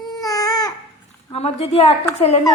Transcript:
আমার যদি একটা ছেলে মেয়ে।